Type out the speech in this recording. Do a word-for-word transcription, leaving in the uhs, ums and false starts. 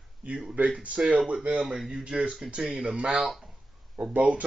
You they could sell with them, and you just continue to mount or bolt.